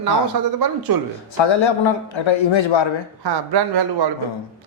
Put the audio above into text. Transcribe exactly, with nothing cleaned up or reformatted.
নাও সাজাতে পারেন, চলবে। সাজালে আপনার একটা ইমেজ বাড়বে। হ্যাঁ, ব্র্যান্ড ভ্যালু বাড়বে।